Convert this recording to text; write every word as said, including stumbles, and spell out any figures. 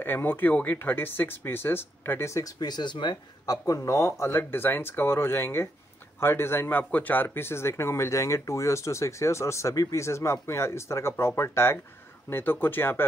Ammo की होगी thirty six pieces. Thirty six pieces में आपको नौ अलग डिज़ाइंस कवर हो जाएंगे। हर डिज़ाइन में आपको चार पीसेस देखने को मिल जाएंगे, two years to six years. और सभी पीसेस में आपको यहाँ इस तरह का प्रॉपर टैग, नहीं तो कुछ यहाँ पे।